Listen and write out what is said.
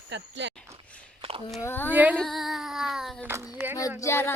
ಕತ್ಲೆ. ಹೇಳಿ. ಮಧ್ಯಾಹ್ನ.